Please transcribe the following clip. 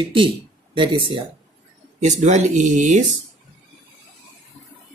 T, that is here. Its dual is.